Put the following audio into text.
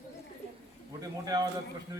मोठे मोठ्या आवाजात प्रश्न.